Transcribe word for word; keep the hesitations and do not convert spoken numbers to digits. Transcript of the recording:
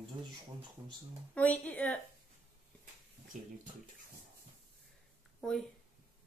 Je crois, un truc comme ça. Oui, euh, C'est électrique, je crois. Oui.